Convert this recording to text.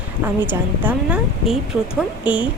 আমি জানতাম না, এই প্রথম এই।